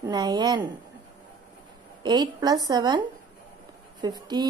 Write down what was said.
9. 8 plus 7, 15.